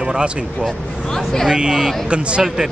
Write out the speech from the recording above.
Were asking for. We consulted.